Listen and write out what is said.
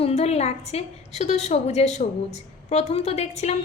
সুন্দর লাগছে, শুধু সবুজে সবুজ। প্রথম তো দেখছিলাম।